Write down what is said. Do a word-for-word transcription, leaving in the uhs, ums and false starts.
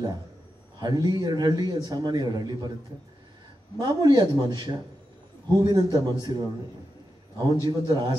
ಹಳ್ಳಿ ಎರಡು ಹಳ್ಳಿ, ಅದು ಸಾಮಾನ್ಯ ಎರಡು ಹಳ್ಳಿ ಬರುತ್ತೆ. ಮಾಮೂಲಿ ಅದು ಮನುಷ್ಯ, ಹೂವಿನಂಥ ಮನಸ್ಸಿರೋನು, ಅವನ ಜೀವನದಲ್ಲಿ.